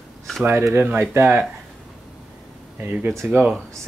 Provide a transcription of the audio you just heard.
Slide it in like that, and you're good to go.